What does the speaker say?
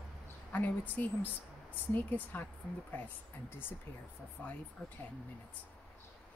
And I would see him sneak his hat from the press and disappear for 5 or 10 minutes.